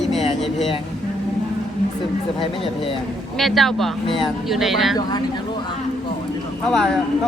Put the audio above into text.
แม่ยายแพงเซอร์ไพรส์แม่ยายแพง แม่เจ้าบอก แม่น อยู่ไหนนะ เราว่า